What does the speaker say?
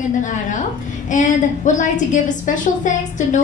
Magandang araw. And would like to give a special thanks to No.